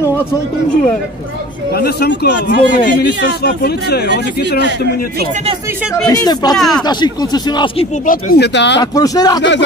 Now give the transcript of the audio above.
No a co to můžu, ne? Pane Samko, ministerstva policie, jo? Řekněte nám k tomu něco. My chceme slyšet Vy jste placeni z našich koncesionářských poplatků, tak proč nedáte?